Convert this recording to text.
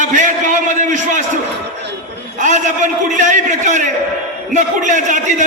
भेदभावामध्ये विश्वास ठेवतो. आज आपण कुठल्याही प्रकारे न कुठल्या जाती.